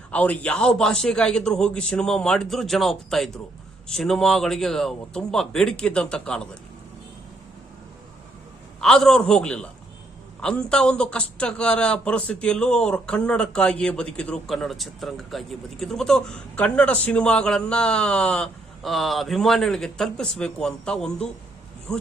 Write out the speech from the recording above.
ಅವರು ಯಾವ ಭಾಷೆಗಾಗಿದ್ರು ಹೋಗಿ ಸಿನಿಮಾ ಮಾಡಿದ್ರು ಜನ ಒಪ್ತಾ ಇದ್ರು. ಸಿನಿಮಾಗಳಿಗೆ ತುಂಬ ಬೇಡಿಕೆ ಇದ್ದಂಥ ಕಾಲದಲ್ಲಿ. ಆದರೂ ಅವ್ರು ಹೋಗಲಿಲ್ಲ. ಅಂಥ ಒಂದು ಕಷ್ಟಕರ ಪರಿಸ್ಥಿತಿಯಲ್ಲೂ ಅವರು ಕನ್ನಡಕ್ಕಾಗಿಯೇ ಬದುಕಿದ್ರು, ಕನ್ನಡ ಚಿತ್ರರಂಗಕ್ಕಾಗಿಯೇ ಬದುಕಿದ್ರು ಮತ್ತು ಕನ್ನಡ ಸಿನಿಮಾಗಳನ್ನು ಅಭಿಮಾನಿಗಳಿಗೆ ತಲುಪಿಸಬೇಕು ಅಂತ ಒಂದು.